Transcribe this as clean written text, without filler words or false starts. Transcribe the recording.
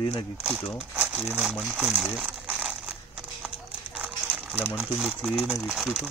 ಕ್ಲೀನಾಗಿ ಇಟ್ಬಿಟ್ಟು, ಕ್ಲೀನಾಗಿ ಮಣ್ಣು ತುಂಬಿ, ಎಲ್ಲ ಮಣ್ಣು ತುಂಬಿ ಕ್ಲೀನಾಗಿ ಇಟ್ಬಿಟ್ಟು.